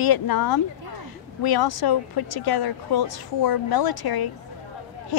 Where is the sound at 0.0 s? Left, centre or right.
Left.